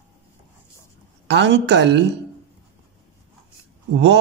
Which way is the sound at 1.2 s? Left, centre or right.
Right.